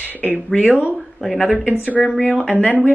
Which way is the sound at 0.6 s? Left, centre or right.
Right.